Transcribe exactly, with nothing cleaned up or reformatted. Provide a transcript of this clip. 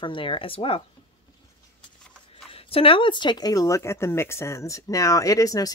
From there as well. So now let's take a look at the mix-ins. Now it is no